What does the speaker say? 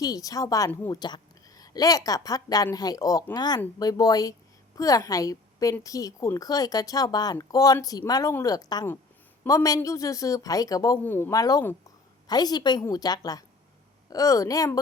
ที่ชาวบ้านรู้จัก และก็ผลักดันให้ออกงานบ่อยๆ เพื่อให้เป็นที่คุ้นเคยกับชาวบ้านก่อนสิมาลงเลือกตั้ง บ่แม่นอยู่ซื่อๆ ไผก็บ่ฮู้มาลง ไผสิไปฮู้จักล่ะ แนมเบิ่ง